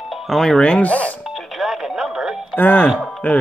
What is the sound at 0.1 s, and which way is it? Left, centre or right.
Music, centre.